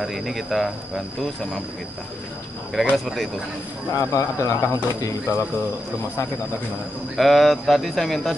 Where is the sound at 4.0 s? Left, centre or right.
Left.